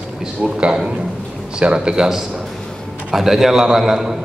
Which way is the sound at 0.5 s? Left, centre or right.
Centre.